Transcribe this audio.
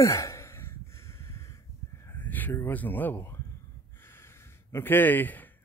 It sure wasn't level. Okay.